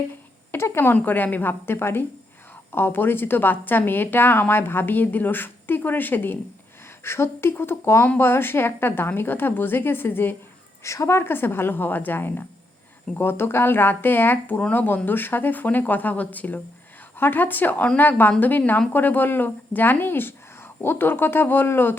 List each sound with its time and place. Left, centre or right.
0.5 s a woman's voice: left
10.8 s a woman's voice: left